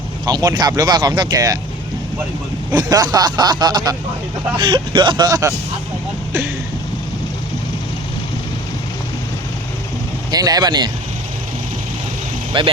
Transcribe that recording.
ของคนขับหรือว่าของเถ้าแก่ บ่ได้เบิ่ง แฮงไดบัดนี้ ไปแบ